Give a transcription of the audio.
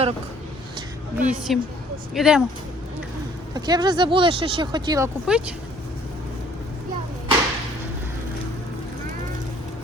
48. Ідемо. Так, я вже забула, що ще хотіла купити.